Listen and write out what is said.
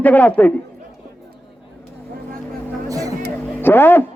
त्यांच्याकडे असतंय ती. शाबास.